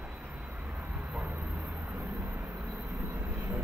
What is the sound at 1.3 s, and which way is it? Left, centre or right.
Vehicle, right.